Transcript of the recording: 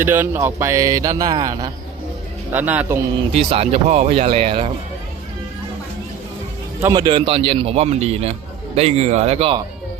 จะเดินออกไปด้านหน้านะ ด้านหน้าตรงที่ศาลเจ้าพ่อพญาแลนะครับ ถ้ามาเดินตอนเย็นผมว่ามันดีนะ ได้เหงื่อแล้วก็